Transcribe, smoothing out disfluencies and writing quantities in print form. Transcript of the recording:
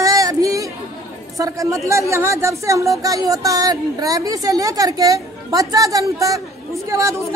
है अभी सरकार मतलब यहाँ जब से हम लोग का ये होता है ड्राइवरी से लेकर के बच्चा जन्म तक, उसके बाद उसका।